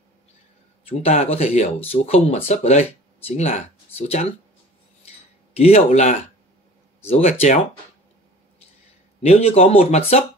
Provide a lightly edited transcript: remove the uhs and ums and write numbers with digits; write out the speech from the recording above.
Chúng ta có thể hiểu số 0 mặt sấp ở đây chính là số chẵn. Ký hiệu là dấu gạch chéo. Nếu như có một mặt sấp.